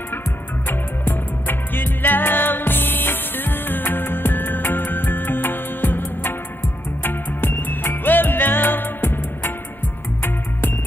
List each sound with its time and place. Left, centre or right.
0.7 s music: left